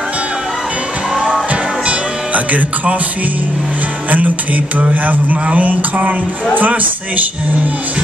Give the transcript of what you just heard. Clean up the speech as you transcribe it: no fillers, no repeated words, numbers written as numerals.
I get a coffee and the paper, have my own conversation.